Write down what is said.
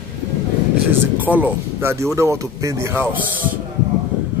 This is the color that the owner want to paint the house.